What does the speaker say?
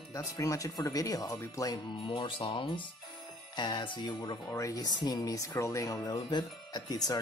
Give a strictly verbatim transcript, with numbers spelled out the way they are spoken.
That's pretty much it for the video. I'll be playing more songs, as you would have already seen me scrolling a little bit at the start.